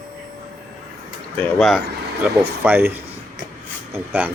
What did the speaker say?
แต่ว่าระบบไฟ ต่างๆ